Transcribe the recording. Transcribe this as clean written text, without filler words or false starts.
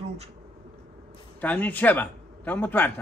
Klucz. Tam nie trzeba. Tam otwarta.